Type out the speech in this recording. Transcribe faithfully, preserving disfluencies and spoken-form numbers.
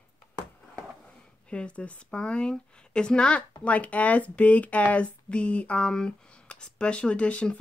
Here's the spine. It's not like as big as the um, special edition.